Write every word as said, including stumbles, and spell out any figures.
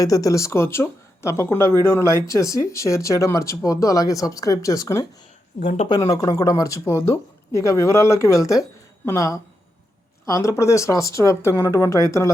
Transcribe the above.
అయితే తెలుసుకోవచ్చు. తప్పకుండా వీడియోను లైక్ చేసి షేర్ చేయడం మర్చిపోవద్దు. అలాగే సబ్స్క్రైబ్ చేసుకుని గంట పైన నొక్కడం కూడా మర్చిపోవద్దు. ఇక వివరాల్లోకి వెళ్తే, మన ఆంధ్రప్రదేశ్ రాష్ట్ర వ్యాప్తంగా ఉన్నటువంటి రైతుల.